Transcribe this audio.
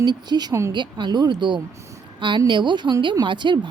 নিচ্ছি সঙ্গে আলুর দম, আর নেব সঙ্গে মাছের।